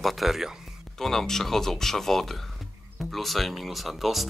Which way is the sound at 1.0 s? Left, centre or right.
Centre.